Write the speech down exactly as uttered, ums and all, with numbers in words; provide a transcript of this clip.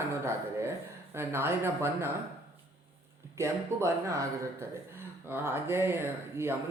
ಅನ್ನೋದಾದರೆ ನಾರಿನ ಬಣ್ಣ ಕೆಂಪು ಬಣ್ಣ ಆಗಿರುತ್ತದೆ. ಹಾಗೆ ಈ.